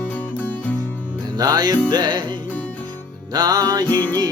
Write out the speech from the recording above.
Минає день, минає ніч.